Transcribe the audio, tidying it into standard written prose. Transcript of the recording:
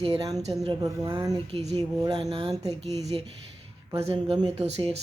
જય રામચંદ્ર ભગવાન કી જય, ભોળાનાથ કી જય. ભજન ગમે તો શેર.